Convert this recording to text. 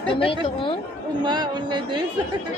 Tomato, oh. Uma, only this.